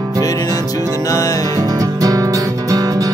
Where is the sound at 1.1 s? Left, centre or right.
Left.